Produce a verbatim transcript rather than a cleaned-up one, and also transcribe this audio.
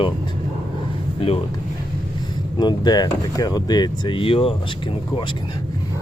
Люди. Ну де таке годиться? Йошкін кошкін.